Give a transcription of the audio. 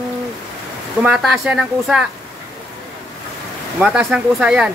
Tumataas yan ng kusa. Tumataas ng kusa yan.